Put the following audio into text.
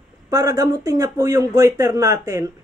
Para gamutin niya po yung goiter natin.